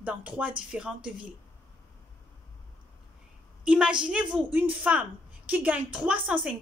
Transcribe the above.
Dans trois différentes villes. Imaginez-vous une femme qui gagne 350